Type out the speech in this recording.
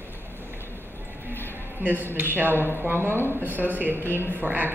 Ms. Michelle Cuomo, Associate Dean for